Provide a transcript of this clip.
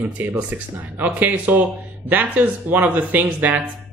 In table 6.9. Okay, so that is one of the things that